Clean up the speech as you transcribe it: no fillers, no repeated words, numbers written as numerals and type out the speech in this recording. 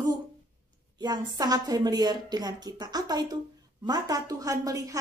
Yang sangat familiar dengan kita. Apa itu? Mata Tuhan melihat.